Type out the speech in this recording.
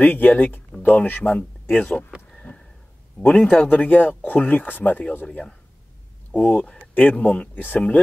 Frigiyalik donishmand Ezop. Buning taqdiriga qullik qismati yozilgan. U Edmon ismli.